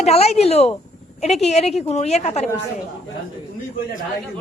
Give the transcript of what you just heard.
ঢালাই দিল, এটা কি কোনো ইয়ের কাতারে পড়ছে?